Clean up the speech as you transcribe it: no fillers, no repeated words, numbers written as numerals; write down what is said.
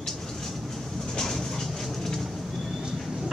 (no speech)